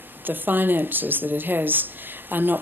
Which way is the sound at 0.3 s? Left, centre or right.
Right.